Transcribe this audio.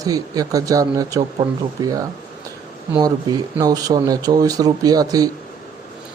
1054 રૂપિયા. મોરબી 924 રૂપિયાથી.